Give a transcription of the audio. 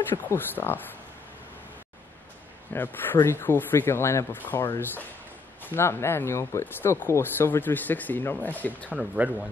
Bunch of cool stuff. And a pretty cool freaking lineup of cars. It's not manual, but still cool. Silver 360. Normally I see a ton of red ones.